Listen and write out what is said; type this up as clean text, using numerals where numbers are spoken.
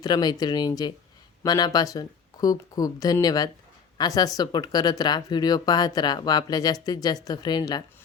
मित्रमैत्रिणींचे मनापासून खूप खूप धन्यवाद. असाच सपोर्ट करत राहा, व्हिडिओ पाहत राहा व आपल्या जास्तीत जास्त फ्रेंडला.